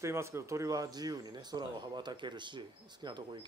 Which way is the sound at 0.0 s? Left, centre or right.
Centre.